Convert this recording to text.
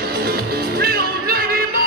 Little Navy.